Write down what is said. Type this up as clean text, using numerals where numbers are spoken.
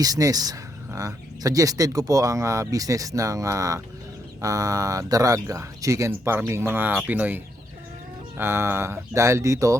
Business. Suggested ko po ang business ng Darag Chicken Farming, mga Pinoy. Dahil dito